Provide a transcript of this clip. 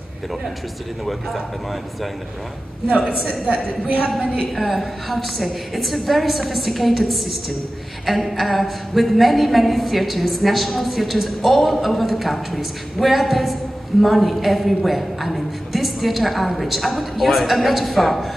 They're not interested in the work. Am I understanding that right? No, it's that we have many, how to say, it's a very sophisticated system. And with many, many theaters, national theaters all over the countries, where there's money everywhere. I mean, this theater are rich. I would use a metaphor.